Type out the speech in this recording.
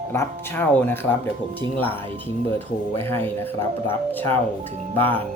รับเช่านะครับ เดี๋ยวผมทิ้งไลน์ทิ้งเบอร์โทรไว้ให้นะครับ รับเช่าถึงบ้าน